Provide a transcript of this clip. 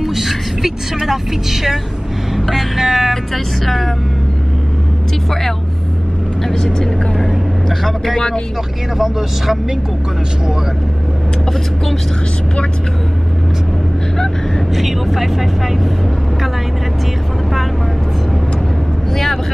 Moest fietsen met haar fietsje. En het is tien voor elf. En we zitten in de car. Dan gaan we kijken of we nog een of ander schaminkel kunnen schoren. Of een toekomstige sport. Giro 555. Carlijn redt dieren van de paardenmarkt. Ja, we gaan.